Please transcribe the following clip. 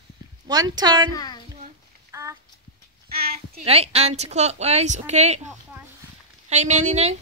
One turn. Right, anti-clockwise, okay. How many now?